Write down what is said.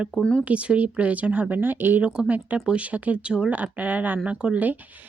কোনো কিছুরই প্রয়োজন হবে না। এইরকম একটা পুঁইশাকের ঝোল আপনারা রান্না করলে।